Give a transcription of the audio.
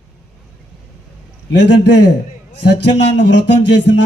లేదంటే సత్యనారాయణ వ్రతం చేసినా.